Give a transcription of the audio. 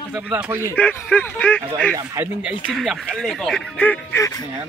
ꯆꯠꯄꯗ ꯑꯩꯈꯣꯏꯒꯤ ꯑꯗꯣ ꯑꯩ ꯌꯥꯝ ꯍꯥꯏꯅꯤꯡꯗꯦ, ꯑꯩ ꯆꯤꯟ ꯌꯥꯝ ꯀꯜꯂꯦꯀꯣ꯫